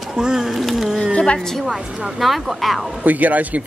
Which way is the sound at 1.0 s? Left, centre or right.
Left.